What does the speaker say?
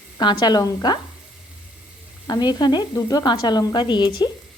কাঁচা লঙ্কা। আমি এখানে দুটো কাঁচা লঙ্কা দিয়েছি।